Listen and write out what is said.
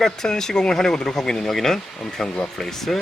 같은 시공을 하려고 노력하고 있는 여기는 은평구와 플레이스